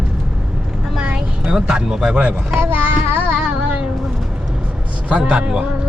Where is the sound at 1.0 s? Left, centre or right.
Right.